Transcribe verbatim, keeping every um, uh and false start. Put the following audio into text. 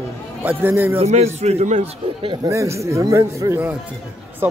What's the name of The main street, the main street. Main Street. The main street. Pronto.